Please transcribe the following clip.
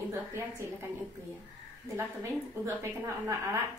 ᱩᱫᱩᱜ ᱟᱯᱮᱭᱟ ᱪᱮᱫ ᱞᱮᱠᱟᱧ ᱩᱛᱩᱭᱟ᱾ ᱫᱮᱞᱟ ᱛᱚᱵᱮᱧ ᱩᱫᱩᱜ ᱟᱯᱮ ᱠᱟᱱᱟ ᱚᱱᱟ ᱟᱲᱟᱜ᱾